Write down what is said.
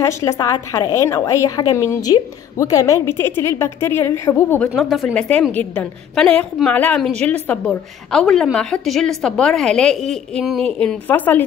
لسعات حرقان أو اي حاجة من دي، وكمان بتقتل البكتيريا للحبوب وبتنظف المسام جدا. فأنا هاخد معلقه من جل الصبار. أول لما أحط جل الصبار هلاقي ان انفصلت.